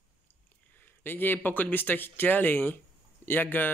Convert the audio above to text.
Lidi, pokud byste chtěli, jak